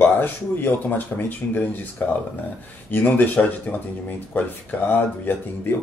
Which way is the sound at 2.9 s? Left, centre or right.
Left.